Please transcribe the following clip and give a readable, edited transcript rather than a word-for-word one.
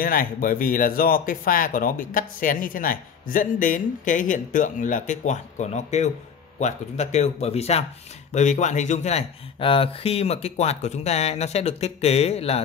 Thế này, bởi vì là do cái pha của nó bị cắt xén như thế này dẫn đến cái hiện tượng là cái quạt của nó kêu, quạt của chúng ta kêu. Bởi vì sao? Bởi vì các bạn hình dung thế này, khi mà cái quạt của chúng ta nó sẽ được thiết kế là.